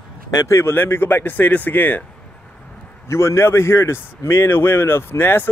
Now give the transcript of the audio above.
And people, let me go back to say this again. You will never hear the men and women of NASA.